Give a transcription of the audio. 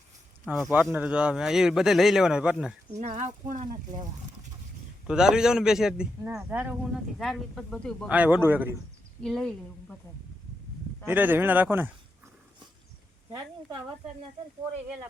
હવે પાર્ટનર જો આવે, એ બધે લઈ લેવાના હોય પાર્ટનર. ના, આ ખૂણા નથી લેવા. તો જારવી જાવ ને બે શેર દી. ના, ઝારવું નથી, ઝારવી પછી બધું આ વડું એક રહ્યું. એ લઈ લેવું બધા. નીરજ વીણા રાખો ને. ઝારવી તો આ વરસાદના છે ને પોરે વેલા.